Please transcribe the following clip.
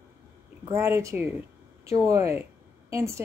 Gratitude, joy, instant.